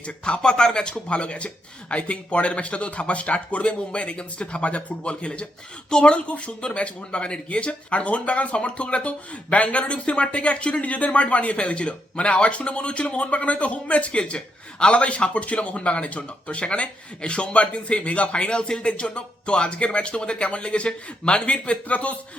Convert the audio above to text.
থাপা তার ম্যাচ খুব ভালো গেছে। I think পরের ম্যাচটা তো থাপা স্টার্ট করবে মুম্বাইয়ের এগেনস্টে, থাপা যা ফুটবল খেলেছে। তো ওভারঅল খুব সুন্দর ম্যাচ মোহনবাগানের গিয়েছে। আর মোহনবাগান সমর্থকরা তো ব্যাঙ্গালোর এফসির মাঠটাকে অ্যাকচুয়ালি নিজেদের মাঠ বানিয়ে ফেলেছিল, মানে আওয়াজ শুনে মনে হচ্ছিল মোহনবাগান হয়তো হোম ম্যাচ খেলছে, আলাদাই সাপোর্ট ছিল মোহনবাগানের জন্য। তো সেখানে এই সোমবার দিন সেই মেগা ফাইনাল শিল্ডের জন্য। তো আজকের ম্যাচ তোমাদের কেমন লেগেছে? মানবীর পেত্রাতোস।